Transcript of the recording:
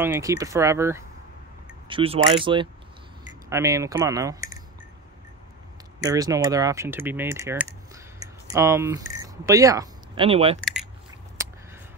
And keep it forever. Choose wisely. I mean, come on now. There is no other option to be made here. But yeah, anyway.